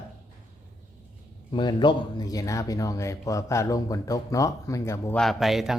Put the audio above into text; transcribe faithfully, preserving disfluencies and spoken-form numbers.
มื่นล่มนี่นะพี่น้องเอ้ยเพอฟ้าลงฝนตกเนาะมันก็บ่ว่าไปทาง